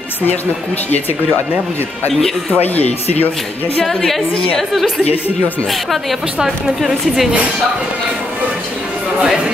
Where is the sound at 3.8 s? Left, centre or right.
Centre.